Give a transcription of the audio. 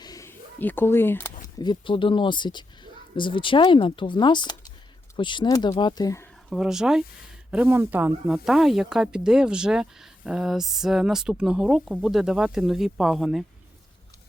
І коли відплодоносить звичайна, то в нас почне давати врожай ремонтантна, та, яка піде вже з наступного року, буде давати нові пагони.